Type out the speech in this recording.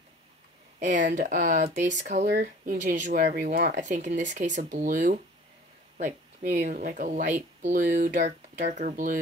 And base color, you can change it to whatever you want. I think in this case a blue, like maybe like a light blue, darker blue.